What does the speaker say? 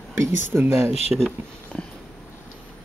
Beast in that shit.